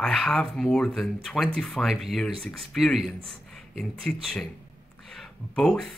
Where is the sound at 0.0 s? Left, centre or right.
Centre.